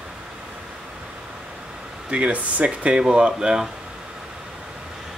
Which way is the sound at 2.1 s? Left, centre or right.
Right.